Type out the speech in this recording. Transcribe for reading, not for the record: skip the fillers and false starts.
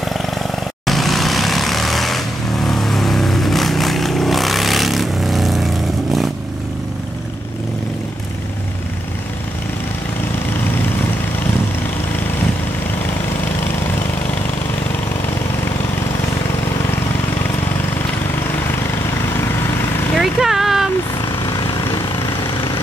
Here he comes.